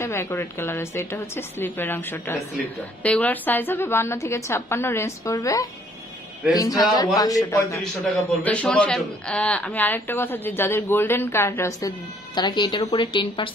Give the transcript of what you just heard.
ব্যাকরেট colour আছে। এটা হচ্ছে স্লিপের অংশটা। তো এগুলোর সাইজ হবে 52 থেকে 56, রেঞ্জ পড়বে 3500 টাকা পড়বে। তো সাহেব, আমি আরেকটা কথা, যে যাদের গোল্ডেন কার্ড আছে তারা কি এটার উপরে 10%